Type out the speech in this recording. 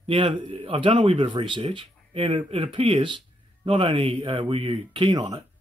Now, I've done a wee bit of research, and it appears not only were you keen on it,